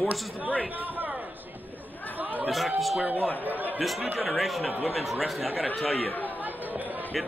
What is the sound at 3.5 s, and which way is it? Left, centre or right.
Speech, right.